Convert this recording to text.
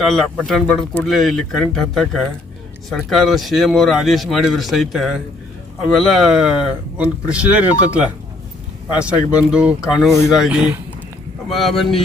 ಅಲ್ಲ, ಬಟನ್ ಬಡ್ದ ಕೂಡಲೇ ಇಲ್ಲಿ ಕರೆಂಟ್ ಹತ್ತಕ್ಕೆ ಸರ್ಕಾರದ CM ಅವರು ಆದೇಶ ಮಾಡಿದ್ರು ಸಹಿತ ಅವೆಲ್ಲ ಒಂದು ಪ್ರೊಸೀಜರ್ ಇರ್ತೈತಲ್ಲ, ಪಾಸಾಗಿ ಬಂದು ಕಾನೂನು ಇದಾಗಿ. ಆಮೇಲೆ.